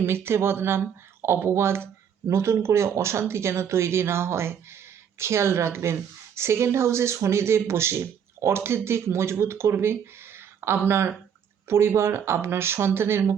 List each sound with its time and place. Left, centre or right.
0.0 s speech: right